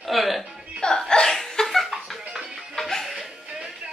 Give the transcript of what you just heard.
Okay.